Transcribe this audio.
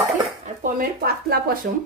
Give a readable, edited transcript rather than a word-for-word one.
আর পমের পাতলা পশম।